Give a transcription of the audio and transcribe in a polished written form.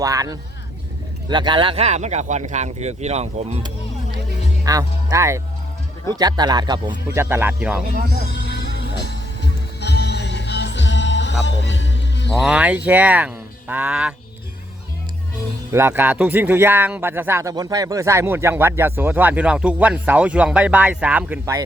หวาน แล้วก็ราคามันก็ค่อนข้างถือพี่น้องผม เอาได้ ผู้จัดตลาดครับผมผู้จัดตลาดพี่น้อง ครับผม หอยแครงปลา ราคาทุกสิ่งทุกอย่างบัตรสร้างตำบลไผ่อำเภอไส้มูลจังหวัดยโสธรพี่น้องทุกวันเสาร์ช่วงบ่ายๆ 3ขึ้นไป